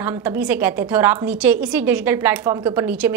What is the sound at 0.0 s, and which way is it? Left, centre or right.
A woman's voice, centre.